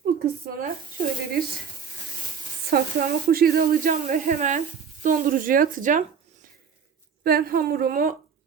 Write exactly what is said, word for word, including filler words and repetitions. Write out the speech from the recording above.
Bu kısmını şöyle bir saklama poşeti alacağım ve hemen dondurucuya atacağım. Ben hamurumu